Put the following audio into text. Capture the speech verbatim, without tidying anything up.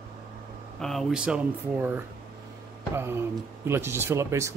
Uh, we sell them for, um, we let you just fill up basically.